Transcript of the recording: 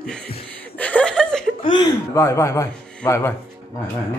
Vai, vai, vai, vai, vai, vai, vai.